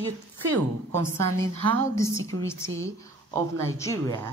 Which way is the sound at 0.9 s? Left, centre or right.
Centre.